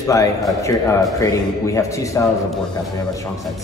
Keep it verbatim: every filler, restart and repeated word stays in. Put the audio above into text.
By uh, uh, creating, we have two styles of workouts. We have our strong side.